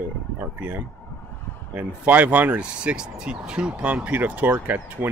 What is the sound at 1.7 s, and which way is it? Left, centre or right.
Speech, right.